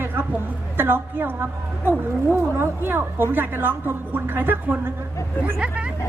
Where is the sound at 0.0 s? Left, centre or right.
Right.